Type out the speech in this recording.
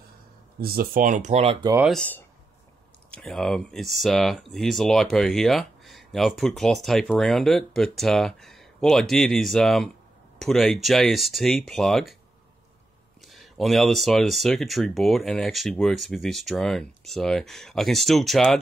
This is the final product, guys. Here's the LiPo here. Now I've put cloth tape around it, but all I did is put a JST plug on the other side of the circuitry board, and it actually works with this drone. So I can still charge.